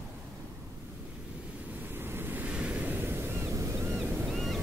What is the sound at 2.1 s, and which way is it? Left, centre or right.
Waves, right.